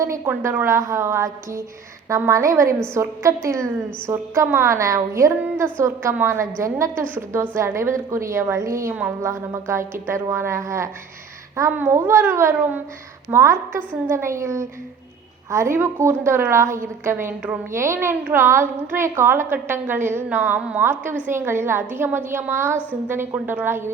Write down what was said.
கொண்டவர்களாக ஆக்கி நம் அனைவரையும் சொர்க்கத்தில் சொர்க்கமான உயர்ந்த சொர்க்கமான ஜன்னத்துல் ஃபிர்தௌஸை அடைவதற்குரிய வழியையும் அல்லாஹ் நமக்கு ஆக்கி தருவானாக. நாம் ஒவ்வொருவரும் மார்க்க சிந்தனையில் அறிவு கூர்ந்தவர்களாக இருக்க வேண்டும். ஏனென்றால் இன்றைய காலகட்டங்களில் நாம் மார்க்க விஷயங்களில் அதிகம் அதிகமாக சிந்தனை கொண்டவர்களாக.